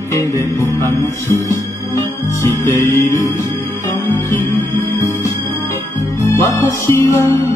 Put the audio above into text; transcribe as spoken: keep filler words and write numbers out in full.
でお話ししているとき、私は。